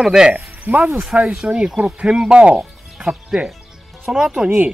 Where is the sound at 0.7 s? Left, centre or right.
Right.